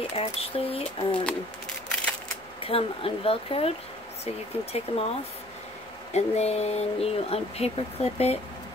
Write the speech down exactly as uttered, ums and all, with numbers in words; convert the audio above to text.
They actually um, come unvelcroed, so you can take them off, and then you unpaperclip it.